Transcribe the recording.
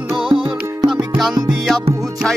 আমি কান্দিয়া বুঝাই।